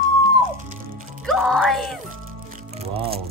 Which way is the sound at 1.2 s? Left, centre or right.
Centre.